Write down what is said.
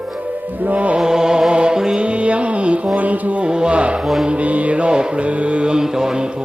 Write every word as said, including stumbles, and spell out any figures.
โลกเลี้ยงคนชั่วคนดีโลกลืมจน